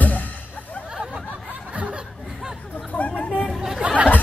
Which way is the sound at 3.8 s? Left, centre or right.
Right.